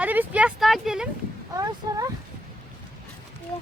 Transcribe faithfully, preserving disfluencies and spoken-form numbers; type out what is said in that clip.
Hadi biz biraz daha gidelim. Ondan sonra.